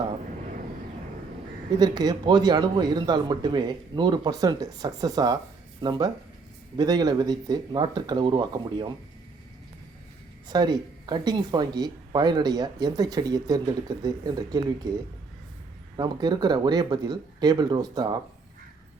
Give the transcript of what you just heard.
இதற்கு போதிய அனுபவம் இருந்தால் மட்டுமே 100% சக்ஸஸாக நம்ம விதைகளை விதைத்து நாற்றுக்களை உருவாக்க முடியும். சரி, கட்டிங்ஸ் வாங்கி பயனடைய எந்த செடியை தேர்ந்தெடுக்கிறது என்ற கேள்விக்கு நமக்கு இருக்கிற ஒரே பதில் டேபிள் ரோஸ் தான்.